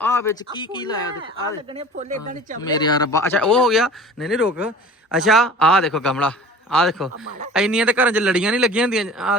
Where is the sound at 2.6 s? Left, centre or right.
Centre.